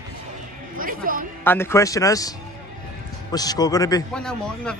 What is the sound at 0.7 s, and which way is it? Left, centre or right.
Speech, right.